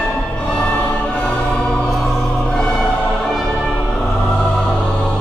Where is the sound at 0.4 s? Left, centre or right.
Centre.